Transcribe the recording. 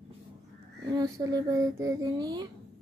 ಇನ್ನೊಂದ್ಸಲ ಬರೀತಾ ಇದ್ದೀನಿ.